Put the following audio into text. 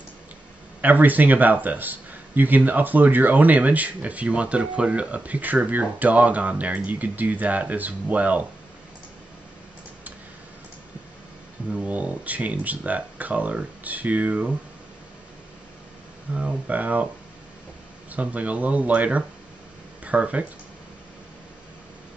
Everything about this. You can upload your own image. If you wanted to put a picture of your dog on there, you could do that as well. We will change that color to, how about something a little lighter? Perfect.